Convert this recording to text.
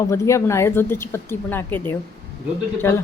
ودھیا بنائیو، ددھ چ پتی بنا کے دیو۔ ددھ چ۔ چل۔